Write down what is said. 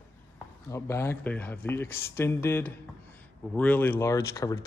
Out back, they have the extended, really large covered